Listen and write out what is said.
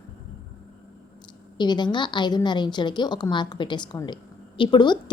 ఈ విధంగా 5.5 ఇంచులకి ఒక మార్క్ పెట్టేసుకోండి. ఇప్పుడు.